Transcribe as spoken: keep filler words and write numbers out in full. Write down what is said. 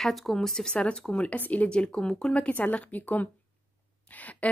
واستفساراتكم والأسئلة ديالكم وكل ما كيتعلق بكم.